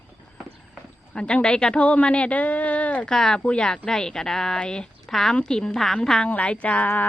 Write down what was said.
อันจังใดก็โทรมาแน่เด้อค่ะ ผู้อยากได้ก็ได้ ถามถิ่มถามทางหลายจ้า